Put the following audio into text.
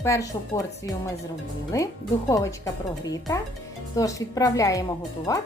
Першу порцію ми зробили, духовочка прогріта, тож відправляємо готувати.